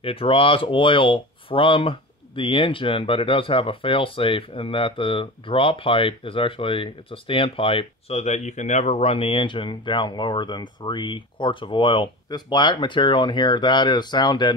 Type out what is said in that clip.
It draws oil from the engine, but it does have a fail-safe in that the draw pipe is actually, it's a standpipe, so that you can never run the engine down lower than 3 quarts of oil. This black material in here, that is sound deadening.